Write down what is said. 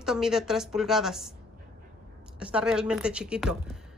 Mide 3 pulgadas. Está realmente chiquito.